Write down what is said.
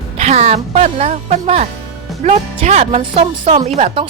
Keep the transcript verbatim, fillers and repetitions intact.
ถามเปิ้ลแล้วเปิ้ลว่ารสชาติมันส้มๆอีแบบต้อง